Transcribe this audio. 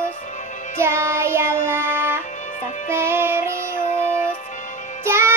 Jayalah Xaverius.